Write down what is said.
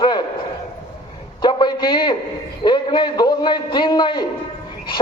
आहेत. त्यापैकी एक नाही, दोन नाही, तीन नाही.